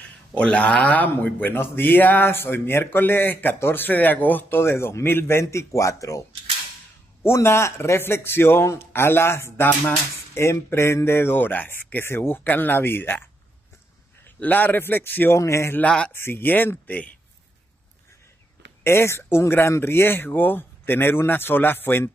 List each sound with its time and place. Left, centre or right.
0.3 s speech: centre; by 6.2 s left
7.2 s speech: left
14.4 s speech: left
15.3 s a man's voice: left
18.9 s speech: left